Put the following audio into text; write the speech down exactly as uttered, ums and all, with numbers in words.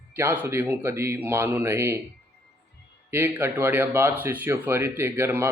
ત્યાં સુધી હું કદી માનું નહીં. એક અઠવાડિયા બાદ શિષ્યો ફરી તે ઘરમાં.